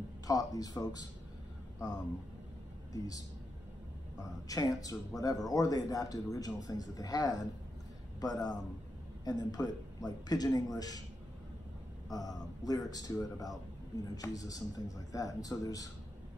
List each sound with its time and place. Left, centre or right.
0.3 s speech: left
2.9 s a man's voice: left
12.1 s speech: left